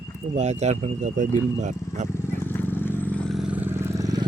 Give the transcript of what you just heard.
ครูบาอาจารย์เพิ่นก็ไปบิณฑบาตครับ